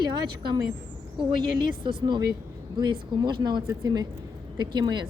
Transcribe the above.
Гілячками. У кого є ліс сосновий близько, можна оце цими такими.